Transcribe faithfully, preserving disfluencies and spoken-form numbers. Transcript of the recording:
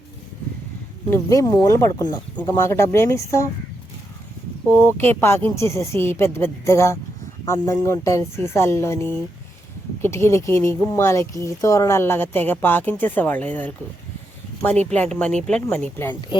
నువ్వే మూల పడుకున్నావు, ఇంకా మాకు డబ్బులు ఏమి ఇస్తావు? ఓకే, పాకించేసేసి పెద్ద పెద్దగా అందంగా ఉంటాయి సీసాల్లోని కిటికీలకి గుమ్మాలకి తోరణాల్లాగా తెగ పాకించేసేవాళ్ళు ఇదివరకు. Money plant, money plant, money plant.